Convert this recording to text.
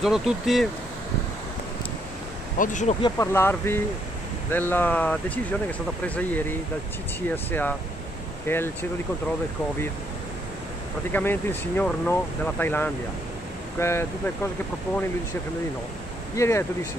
Buongiorno a tutti, oggi sono qui a parlarvi della decisione che è stata presa ieri dal CCSA, che è il centro di controllo del Covid, praticamente il signor no della Thailandia. Tutte le cose che propone lui dice sempre di no. Ieri ha detto di sì.